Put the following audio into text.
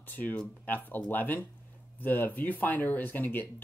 to f11, the viewfinder is going to get